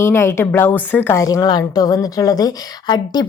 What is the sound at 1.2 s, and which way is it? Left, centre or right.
A woman's voice, left.